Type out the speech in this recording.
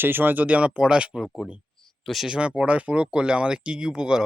সেই সময় যদি আমরা পটাশ প্রয়োগ করি, তো সে সময় পটাশ প্রয়োগ করলে আমাদের কী কী উপকার?